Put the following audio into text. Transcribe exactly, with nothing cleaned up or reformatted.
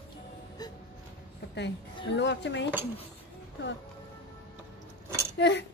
ตกใจมันลวกใช่ไหม โทษ